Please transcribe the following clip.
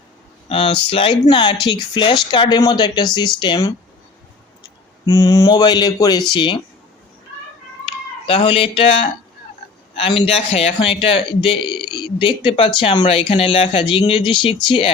Slide না, ঠিক flash কার্ডের মতো একটা সিস্টেম মোবাইলে করেছি। তাহলে এটা আমি দেখাই। এখন এটা দেখতে পাচ্ছি আমরা, এখানে লেখা যে ইংরেজি শিখছি।